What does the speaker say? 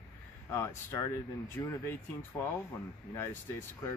It started in June of 1812 when the United States declared